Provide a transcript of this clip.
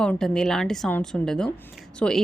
ఉంటుంది, ఎలాంటి సౌండ్స్ ఉండదు. సో.